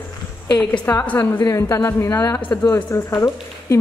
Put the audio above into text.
Que está, o sea, no tiene ventanas ni nada, está todo destrozado. Y